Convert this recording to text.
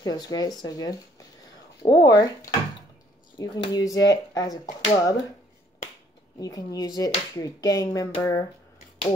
Feels great, so good. Or you can use it as a club. You can use it if you're a gang member.